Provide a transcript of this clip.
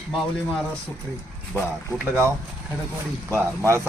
माऊली महाराज सुक्रे. बर, कुठलं गाव? खडकवाडी. बर, माळसा.